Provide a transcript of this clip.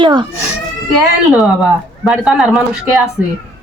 কেন লো আবার বাড়িতে আনার মানুষ কে আছে?